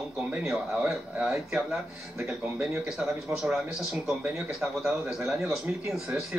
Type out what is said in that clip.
Un convenio. A ver, hay que hablar de que el convenio que está ahora mismo sobre la mesa es un convenio que está agotado desde el año 2015, es cierto.